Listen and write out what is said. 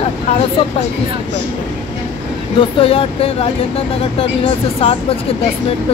1835 रुपये। दोस्तों यह ट्रेन राजेंद्र नगर टर्मिनल से 7:10 पे।